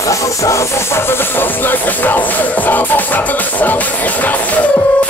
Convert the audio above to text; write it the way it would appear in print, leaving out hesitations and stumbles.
Sound more rapper that looks like a bouncer. Sound more rapper that sounds like the announcer.